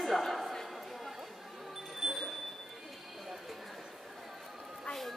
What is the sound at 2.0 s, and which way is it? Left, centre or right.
Bicycle bell, centre.